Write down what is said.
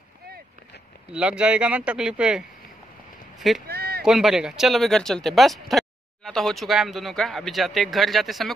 लग जाएगा ना टकली पे, फिर कौन भरेगा? चल, अभी घर चलते। बस तो हो चुका है हम दोनों का। अभी जाते, घर जाते समय।